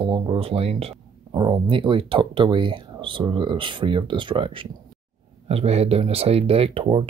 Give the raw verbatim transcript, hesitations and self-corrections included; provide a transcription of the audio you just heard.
Along those lines are all neatly tucked away so that it's free of distraction. As we head down the side deck towards